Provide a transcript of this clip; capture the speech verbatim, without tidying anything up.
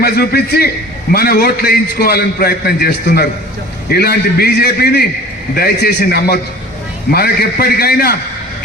చూపించి మన ఓట్లు వేయించుకోవాలని ప్రయత్నం చేస్తున్నారు. ఇలాంటి బీజేపీని దయచేసి నమ్మొద్దు. మనకెప్పటికైనా.